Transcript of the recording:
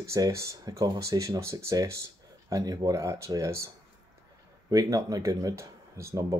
Success, the conversation of success, into what it actually is. Waking up in a good mood is number